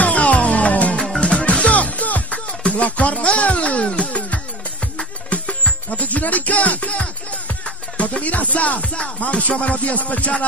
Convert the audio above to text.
Da! La Cornel! Pentru Generică! Pentru Mireasa! Am și o melodie specială.